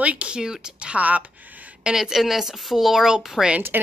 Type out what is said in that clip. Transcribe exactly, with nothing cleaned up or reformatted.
Really cute top, and it's in this floral print, and